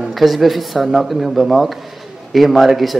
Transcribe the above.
ከዚህ በፊት ሳናውቅም ይሁን በማወቅ ይህ ማድረግ።